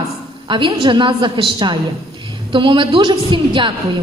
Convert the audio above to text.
А він вже нас захищає. Тому ми дуже всім дякуємо.